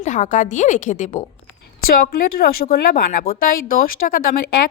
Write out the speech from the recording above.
ঢাকা দিয়ে রেখে দেব। চকলেট রসগোল্লা বানাবো, তাই 10 টাকা দামের এক